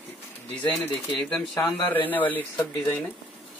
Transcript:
Design देखिए एकदम शानदार रहने वाली सब डिजाइन है।